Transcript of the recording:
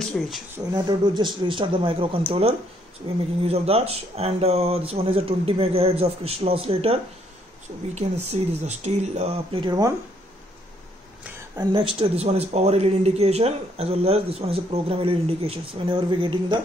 Switch. So in order to just restart the microcontroller, so we're making use of that. And this one is a 20 megahertz of crystal oscillator. So we can see this is the steel plated one. And next, this one is power LED indication, as well as this one is a program LED indication. So whenever we're getting the